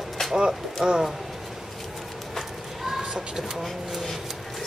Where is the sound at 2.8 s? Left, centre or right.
Centre.